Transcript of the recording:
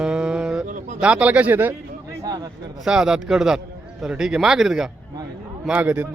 दाताला कसे आहेत? सहा दात, कडदात. तर ठीक आहे. मागत का? मागत आहेत.